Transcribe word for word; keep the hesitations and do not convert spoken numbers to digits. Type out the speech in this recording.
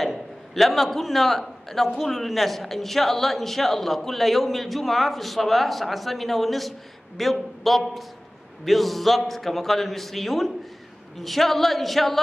لما كنا نقول للناس إن شاء الله إن شاء الله كل يوم الجمعة في الصباح الساعة الثامنة والنصف بالضبط بالضبط كما قال المصريون، إن شاء الله إن شاء الله.